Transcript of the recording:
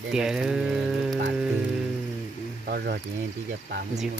Tiag. Ntxim.